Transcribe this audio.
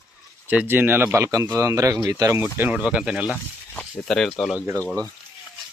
ಚಜ್ಜಿನೆಲ್ಲ ಬಲ್ಕಂತದಂದ್ರೆ ಈ ಥರ ಮುಟ್ಟಿ ನೋಡ್ಬೇಕಂತನೆಲ್ಲ ಈ ಥರ ಇರ್ತಾವಲ್ಲ ಗಿಡಗಳು.